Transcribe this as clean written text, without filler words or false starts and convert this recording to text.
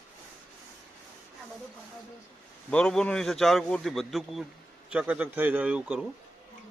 આ બધું ભરવા દઉં છું. બરોબરનું છે, ચાર કોરથી બધું ચકાચક થઈ જાય એવું કરવું.